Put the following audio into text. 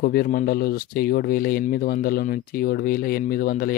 కుబీర్ మండల్లో చూస్తే 7,800 నుంచి 7,800.